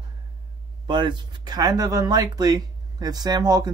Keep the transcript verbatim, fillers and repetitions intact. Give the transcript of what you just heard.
But it's kind of unlikely if Sam Hall